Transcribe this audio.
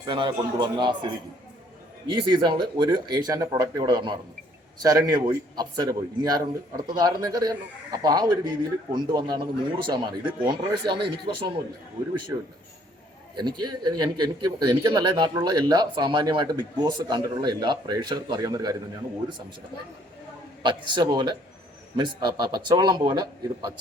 കൊണ്ടുവന്ന ആ സ്ഥിതിക്ക് ഈ സീസണിൽ ഒരു ഏഷ്യാന്റെ പ്രൊഡക്റ്റ് ഇവിടെ വരണമായിരുന്നു. ശരണ്യ പോയി, അപ്സര പോയി, ഇനി ആരുണ്ട്? അടുത്തത് ആരെന്ന് അറിയാമല്ലോ. അപ്പോൾ ആ ഒരു രീതിയിൽ കൊണ്ടുവന്നാണെന്ന് 100%. ഇത് കോൺട്രവേഴ്സി ആവുന്ന എനിക്ക് പ്രശ്നമൊന്നുമില്ല, ഒരു വിഷയമില്ല. എനിക്കെന്നല്ല, നാട്ടിലുള്ള എല്ലാ സാമാന്യമായിട്ട് ബിഗ് ബോസ് കണ്ടിട്ടുള്ള എല്ലാ പ്രേക്ഷകർക്കും അറിയാവുന്ന ഒരു കാര്യം തന്നെയാണ്. ഒരു സംശയമില്ല. പച്ച പോലെ, മീൻസ് പച്ചവെള്ളം പോലെ ഇത് പച്ച.